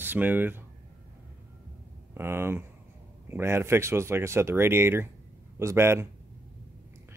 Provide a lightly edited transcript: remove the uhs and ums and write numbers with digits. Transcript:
Smooth. What I had to fix was, like I said, the radiator was bad.